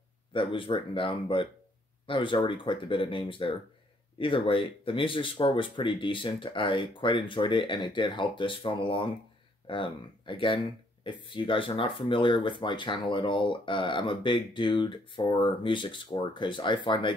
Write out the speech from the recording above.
That was written down, but that was already quite the bit of names there. Either way, the music score was pretty decent. I quite enjoyed it, and it did help this film along. Again, if you guys are not familiar with my channel at all, I'm a big dude for music score because I find I